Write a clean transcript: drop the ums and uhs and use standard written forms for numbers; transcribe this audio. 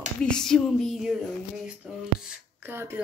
Nuovissimo video da Stones. Capitan.